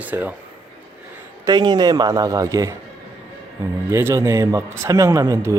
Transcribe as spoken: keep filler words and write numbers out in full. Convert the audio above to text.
있어요. 땡이네 만화가게. 음, 예전에 막 삼양라면도.